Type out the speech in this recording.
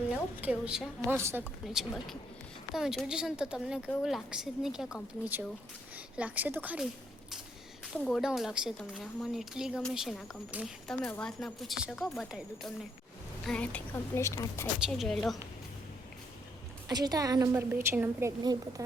તમને એવું કેવું છે, મસ્ત કંપની છે. બાકી તમે જોજો ને તો તમને કેવું લાગશે જ નહીં કે આ કંપની છે એવું લાગશે તો ખરી, પણ ગોડાઉન લાગશે તમને. મને એટલી ગમે છે ને આ કંપની, તમે વાત ના પૂછી શકો. બતાવી દઉં તમને. અહીંયાથી કંપની સ્ટાર્ટ થાય છે, જોઈ લો. હજી તો આ નંબર 2 છે, નંબર 1 નહીં બતાવે.